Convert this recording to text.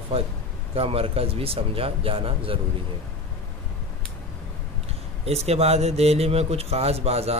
का मरकज़ भी समझा जाना ज़रूरी है। इसके बाद दिल्ली में कुछ ख़ास बाज़ार।